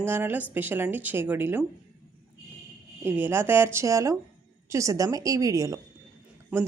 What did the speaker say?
తెలంగాణలో స్పెషల్ అండి చేగోడీలు. ఇవి ఎలా తయారు చేయాలో చూసేద్దాము ఈ వీడియోలో.